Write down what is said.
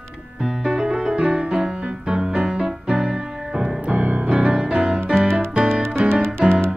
(no speech)